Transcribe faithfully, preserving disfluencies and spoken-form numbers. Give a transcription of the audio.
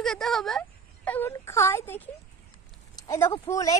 খেতে হবে, এখন খাই দেখি। এই দেখো ফুল, এই।